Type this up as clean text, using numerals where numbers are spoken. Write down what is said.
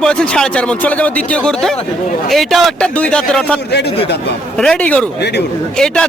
বলেছেন 4.5 মণ। চলে যাবো দ্বিতীয় গরুতে। এটাও একটা দুই দাঁতের, অর্থাৎ রেডি গরু। এটা।